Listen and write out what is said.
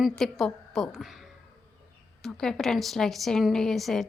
మెంతిపప్పు. Okay friends, like చేయండి, share.